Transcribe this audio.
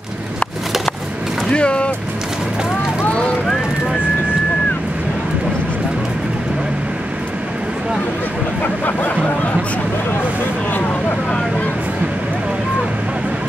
Yeah.